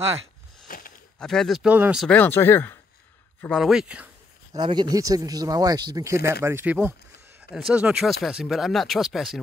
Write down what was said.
Hi. I've had this building under surveillance right here for about a week. And I've been getting heat signatures of my wife. She's been kidnapped by these people. And it says no trespassing, but I'm not trespassing.